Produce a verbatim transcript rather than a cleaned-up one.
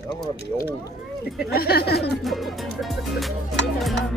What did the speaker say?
I don't want to be old.